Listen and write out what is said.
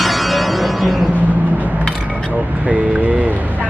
โอเค